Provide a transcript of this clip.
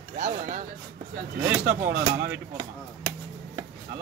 வேஸ்ட்டாக போகக்கூடாது, நான் வெட்டி போடலாம்.